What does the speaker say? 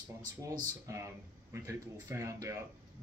Response was when people found out.